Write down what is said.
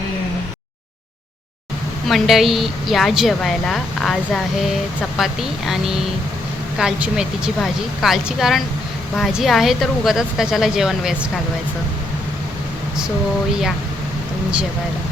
मंडळी, या जेवायला. आज आहे चपाती आणि कालची मेथीची भाजी. कालची, कारण भाजी आहे तर उगाचच कशाला जेवण वेस्ट घालवायचं. सो या तुम्ही जेवायला.